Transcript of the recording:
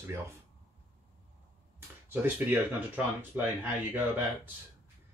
To be off. So this video is going to try and explain how you go about